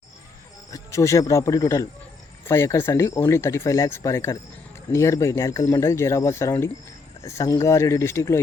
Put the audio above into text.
చూసే property total 5 acres అండి. Only 35 lakhs per acre. Near by Nyalkal mandal, Zaheerabad surrounding, Sangareddy డిస్టిక్లో.